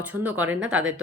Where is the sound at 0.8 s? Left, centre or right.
Right.